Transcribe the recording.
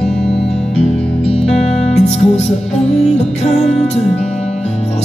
Ins große Unbekannte.